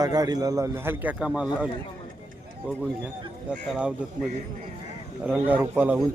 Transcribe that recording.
गाडीला लावले, हलक्या कामाला लावले, बघून घ्या. दाताला अवधतमध्ये रंगारूपाला उंच.